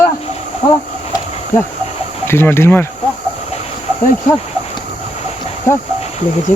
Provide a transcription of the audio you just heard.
ঢিল মার, ঢিল মার। এই ছাড়, ছাড়। লেগেছে।